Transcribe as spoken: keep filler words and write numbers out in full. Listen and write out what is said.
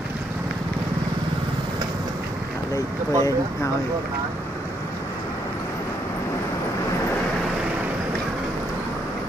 លេខវែងហើយ។